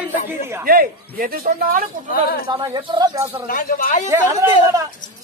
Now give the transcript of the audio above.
ஏய், எது சொன்னாலும் குற்றம். நான் எப்படிடா பேசுறது? நாங்க வாயை திறந்து.